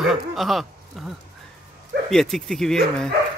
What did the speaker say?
آها، آها. بیا، تیک تیکی بیا این.